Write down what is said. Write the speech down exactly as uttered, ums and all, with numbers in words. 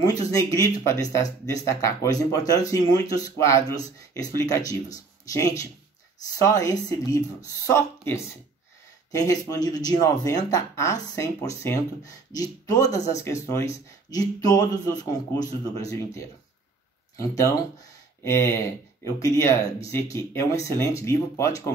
Muitos negritos para destacar coisas importantes e muitos quadros explicativos. Gente, só esse livro, só esse, tem respondido de noventa a cem por cento de todas as questões de todos os concursos do Brasil inteiro. Então, é, eu queria dizer que é um excelente livro, pode comprar.